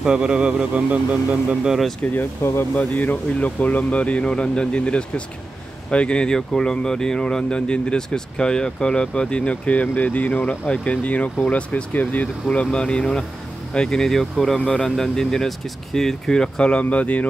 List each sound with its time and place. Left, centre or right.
0.0 s speech: centre
2.0 s speech: left